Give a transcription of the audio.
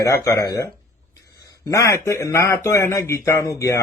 કરે છે. ના તો એને ગીતાનું જ્ઞાન.